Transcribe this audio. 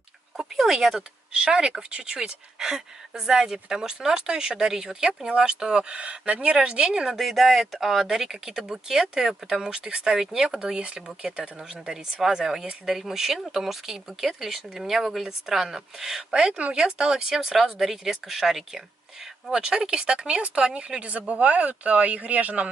Купила я тут шариков чуть-чуть сзади, потому что, ну а что еще дарить? Вот я поняла, что на дни рождения надоедает дарить какие-то букеты, потому что их ставить некуда. Если букеты, это нужно дарить с вазой, а если дарить мужчину, то мужские букеты лично для меня выглядят странно. Поэтому я стала всем сразу дарить резко шарики. Вот, шарики всегда к месту, о них люди забывают, их реже нам